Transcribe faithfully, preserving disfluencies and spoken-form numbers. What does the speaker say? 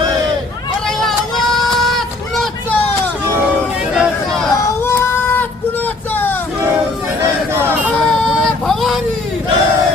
अरे आवाज कुणाचा? आवाज कुणाचा? जय भवानी.